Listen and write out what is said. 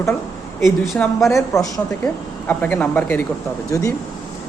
Total এই 200 নাম্বারের প্রশ্ন থেকে আপনাকে নাম্বার ক্যারি করতে হবে। যদি